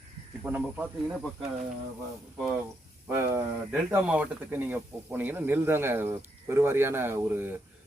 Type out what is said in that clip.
இப்போ நம்ம பார்த்தீங்கன்னா இப்போ டெல்டா மாவட்டத்துக்கு நீங்கள் போனீங்கன்னா நெல் தாங்க பெருவாரியான ஒரு.